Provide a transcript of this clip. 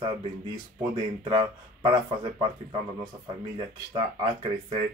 Sabem disso, podem entrar para fazer parte então da nossa família que está a crescer.